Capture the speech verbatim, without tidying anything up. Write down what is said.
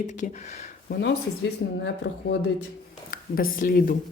Воно все, звісно, не проходить без сліду.